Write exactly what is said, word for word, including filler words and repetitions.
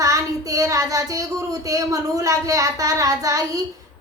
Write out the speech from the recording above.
आणि ते राजाचे गुरु. ते म्हणू लागले, आता राजाही.